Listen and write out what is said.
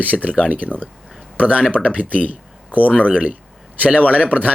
ദൃശ്യത്തിൽ കാണിക്കുന്നത്. പ്രധാനപ്പെട്ട ഭിത്തിയിൽ, കോർണറുകളിൽ ചില വളരെ പ്രധാന.